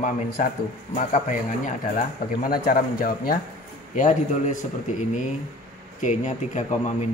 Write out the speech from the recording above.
Min 1. Maka bayangannya adalah, bagaimana cara menjawabnya? Ya, ditulis seperti ini, C-nya 3, min.